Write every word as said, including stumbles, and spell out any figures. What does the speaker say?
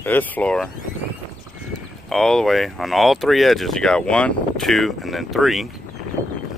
This floor, all the way on all three edges, you got one, two, and then three.